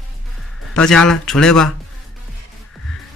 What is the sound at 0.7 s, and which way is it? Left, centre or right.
Speech, centre.